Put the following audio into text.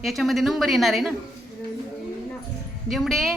याच्यामध्ये नंबर येणार आहे ना जेमडे.